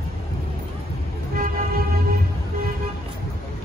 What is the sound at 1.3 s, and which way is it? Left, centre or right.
Vehicle, right.